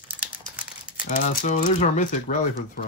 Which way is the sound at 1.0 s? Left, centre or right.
Left.